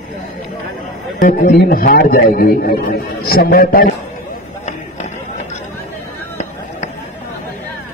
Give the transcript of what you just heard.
Team हार जाएगी संभवतः।